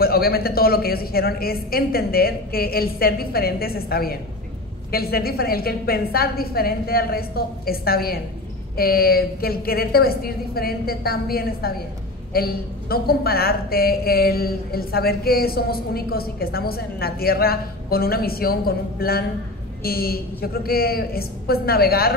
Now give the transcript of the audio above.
Obviamente todo lo que ellos dijeron es entender que el ser diferentes está bien, que el ser diferente, que el pensar diferente al resto está bien, que el quererte vestir diferente también está bien, el no compararte, el saber que somos únicos y que estamos en la tierra con una misión, con un plan, y yo creo que es pues navegar.